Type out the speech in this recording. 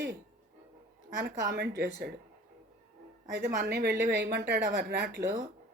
అని కామెంట్ చేశాడు. అయితే మన్నీ వెళ్ళి వేయమంటాడు ఆ వరినాట్లు.